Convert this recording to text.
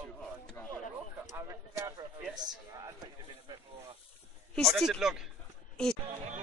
Yes. How does it look?